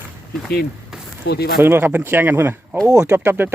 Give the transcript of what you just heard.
พี่กินผู้ที่ว่า เบิ่งรถครับเพิ่นแข่งกันพุ่นน่ะโอ้จบจบจบ